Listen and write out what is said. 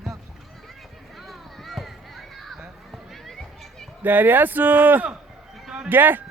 Derya Su. Gel.